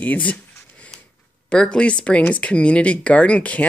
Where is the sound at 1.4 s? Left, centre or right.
Centre.